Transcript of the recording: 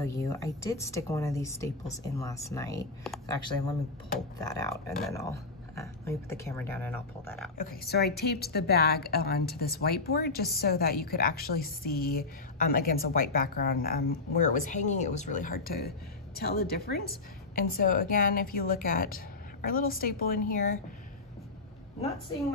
You, I did stick one of these staples in last night. So actually, let me pull that out and then I'll, let me put the camera down and I'll pull that out. Okay, so I taped the bag onto this whiteboard just so that you could actually see against a white background where it was hanging. It was really hard to tell the difference. And so again, if you look at our little staple in here, I'm not seeing